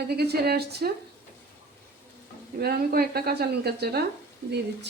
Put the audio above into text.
এদিকে ছেড়ে আসছে। এবার আমি কয়েকটা কাঁচা লঙ্কার চেরা দিয়ে দিচ্ছি।